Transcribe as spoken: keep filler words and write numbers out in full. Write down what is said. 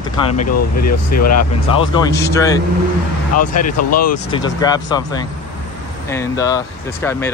To kind of make a little video, see what happens. I was going straight. I was headed to Lowe's to just grab something, and uh, this guy made